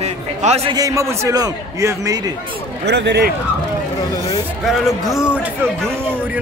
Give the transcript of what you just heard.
How's the game mo botshelong? You have made it. Word of the day. Gotta look good, feel good.